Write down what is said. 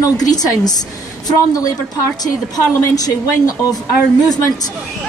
Greetings from the Labour Party, the parliamentary wing of our movement.